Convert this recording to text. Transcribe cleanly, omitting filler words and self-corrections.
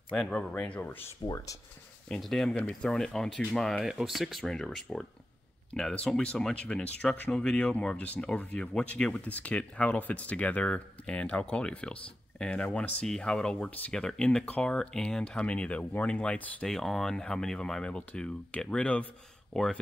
Land Rover Range Rover Sport. And today I'm going to be throwing it onto my 06 Range Rover Sport. Now this won't be so much of an instructional video, more of just an overview of what you get with this kit, how it all fits together, and how quality it feels. And I want to see how it all works together in the car and how many of the warning lights stay on, how many of them I'm able to get rid of, or if